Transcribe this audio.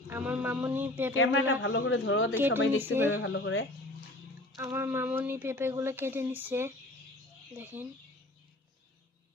আমার মামুনি পেঁপে ক্যামেরাটা ভালো করে ধরো, সবাই দেখতে পাবে ভালো করে। আমার মামুনি পেঁপেগুলো কেটে নিচ্ছে, দেখেন।